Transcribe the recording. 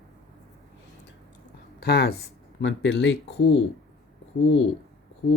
ถ้ามันเป็นเลขคู่ คู่ คู่